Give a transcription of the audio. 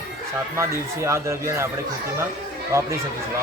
સાતમા દિવસે આ દ્રવ્યને આપણે ખેતીમાં વાપરી શકીશું.